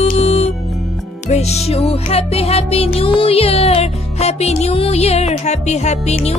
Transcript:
Wish you happy, happy new year, happy new year, happy, happy new.